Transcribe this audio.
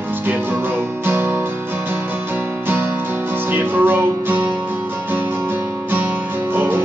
Skip a rope. Skip a rope. Oh.